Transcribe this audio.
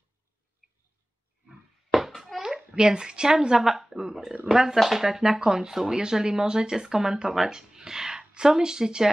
Więc chciałam Was zapytać na końcu, jeżeli możecie skomentować, co myślicie.